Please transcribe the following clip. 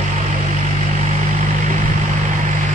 (no speech)